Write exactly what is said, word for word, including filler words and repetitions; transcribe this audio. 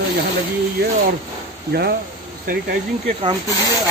यहाँ लगी हुई है और यहाँ सैनिटाइजिंग के काम के लिए।